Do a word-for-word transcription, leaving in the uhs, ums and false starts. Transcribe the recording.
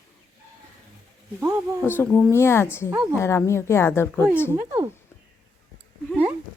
বাবা। পশু ঘুমিয়ে আছে আর আমি ওকে আদর করছি। হ্যাঁ।